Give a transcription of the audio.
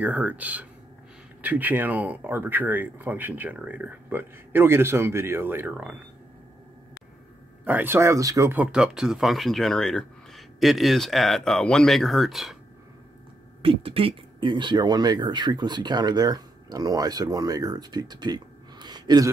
Megahertz 2-channel arbitrary function generator, but it'll get its own video later on. All right, so I have the scope hooked up to the function generator. It is at 1 megahertz peak to peak. You can see our 1 megahertz frequency counter there. I don't know why I said 1 megahertz peak to peak. It is